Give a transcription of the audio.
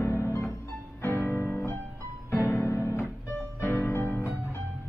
(no speech)